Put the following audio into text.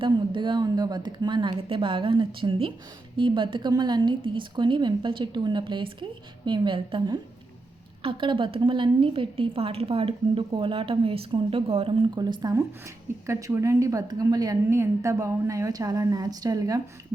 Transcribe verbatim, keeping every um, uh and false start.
ముద్దుగా ఉందో బతుకమ్మ, నాకైతే బాగా నచ్చింది. ఈ బతుకమ్మలన్నీ తీసుకొని వెంపల చెట్టు ఉన్న ప్లేస్కి మేము వెళ్తాము. అక్కడ బతుకమ్మలన్నీ పెట్టి పాటలు పాడుకుంటూ కోలాటం వేసుకుంటూ గౌరమ్మని కొలుస్తాము. ఇక్కడ చూడండి, బతుకమ్మలు అన్నీ ఎంత బాగున్నాయో, చాలా న్యాచురల్గా.